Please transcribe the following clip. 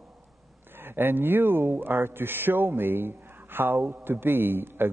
And you are to show me how to be a